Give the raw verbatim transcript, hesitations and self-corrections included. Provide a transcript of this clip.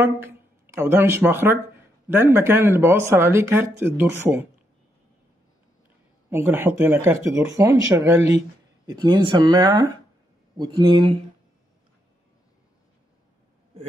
أو ده مش مخرج، ده المكان اللي بوصل عليه كارت الدورفون. ممكن أحط هنا كارت دورفون شغال لي اتنين سماعة واتنين.